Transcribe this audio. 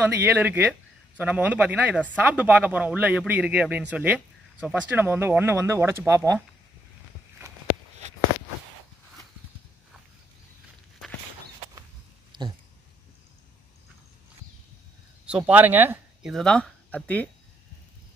வந்து 7 இருக்குது. ஸோ நம்ம வந்து பார்த்திங்கன்னா இதை சாப்பிட்டு பார்க்க போகிறோம், உள்ளே எப்படி இருக்குது அப்படின்னு சொல்லி. ஸோ ஃபஸ்ட்டு நம்ம வந்து ஒன்று வந்து உடச்சி பார்ப்போம். ஸோ பாருங்கள், இதுதான் அத்தி.